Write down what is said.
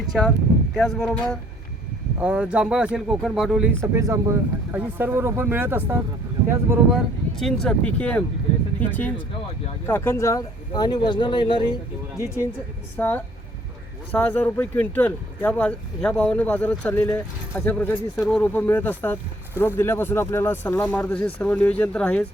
4. त्याचबरोबर जांभळ असेल, कोकण भाडोली, सफेद जांभळ अशी सर्व रोपं मिळत असतात. त्याचबरोबर चिंच PKM ही चिंच काकणझाड आणि वजनाला येणारी जी चिंच 6,000 रुपये क्विंटल ह्या भावाने बाजारात चाललेली आहे. अशा प्रकारची सर्व रोपं मिळत असतात. रोप दिल्यापासून आपल्याला सल्ला, मार्गदर्शन, सर्व नियोजन तर आहेच.